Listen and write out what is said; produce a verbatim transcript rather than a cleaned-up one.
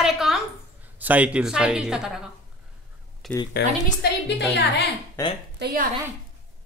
सारे काम cycle cycle तक करेगा। ठीक है। यानी मिस्त्री भी तैयार है, हैं? तैयार है।